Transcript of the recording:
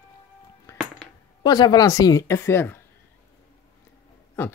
Você vai falar assim, é ferro. Não,